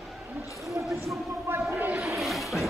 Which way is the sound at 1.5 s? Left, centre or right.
Right.